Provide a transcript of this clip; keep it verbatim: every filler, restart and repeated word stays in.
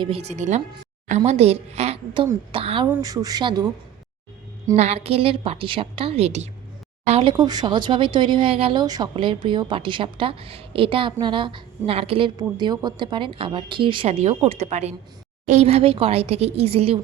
ভেজে নিলাম। আমাদের একদম দারুণ সুস্বাদু নারকেলের পাটিসাপটা রেডি। তাহলে খুব সহজভাবেই তৈরি হয়ে গেল সকলের প্রিয় পাটিসাপটা। এটা আপনারা নারকেলের পুর দিয়েও করতে পারেন, আবার ক্ষীরসা দিয়েও করতে পারেন। এইভাবেই কড়াই থেকে ইজিলি।